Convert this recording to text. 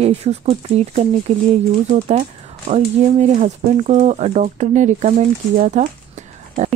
Issues को treat करने के लिए यूज़ होता है और ये मेरे हस्बैंड को डॉक्टर ने रिकमेंड किया था।